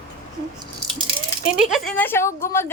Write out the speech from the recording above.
Hindi kasi na siya gumagana.